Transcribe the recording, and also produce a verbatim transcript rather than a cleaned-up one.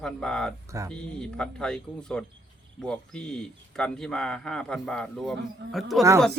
พัน บาท ครับ พี่ผัดไทยกุ้งสด บวกพี่กันที่มา ห้าพัน บาทรวม เอาตัว อ้าว ตัว